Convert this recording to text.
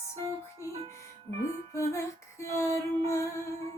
Сукні випала карма.